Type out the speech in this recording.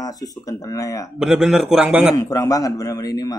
Susu kentalnya ya. Bener-bener kurang banget. Kurang banget bener-bener ini mah.